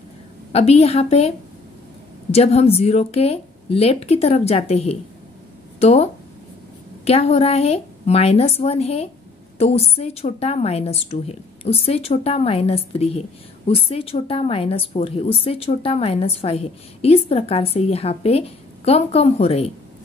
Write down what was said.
अभी यहाँ पे जब हम 0 के लेफ्ट की तरफ जाते हैं तो क्या हो रहा है, -1 है तो उससे छोटा -2 है, उससे छोटा -3 है, उससे छोटा -4 है, उससे छोटा -5 है। इस प्रकार से यहाँ पे कम कम हो रहे।